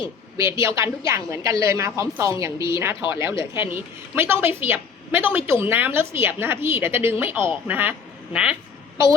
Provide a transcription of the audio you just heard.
เวทเดียวกันทุกอย่างเหมือนกันเลยมาพร้อมซองอย่างดีนะถอดแล้วเหลือแค่นี้ ไม่ต้องไปเสียบ ไม่ต้องไปจุ่มน้ำแล้วเสียบนะคะพี่เดี๋ยวจะดึงไม่ออกนะคะนะตู